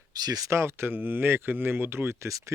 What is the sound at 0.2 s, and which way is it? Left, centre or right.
Speech, right.